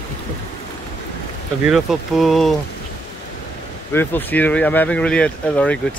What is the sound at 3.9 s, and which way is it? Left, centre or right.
Speech, centre.